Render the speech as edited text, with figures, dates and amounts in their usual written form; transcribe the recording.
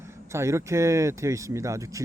자, 이렇게 되어 있습니다. 아주.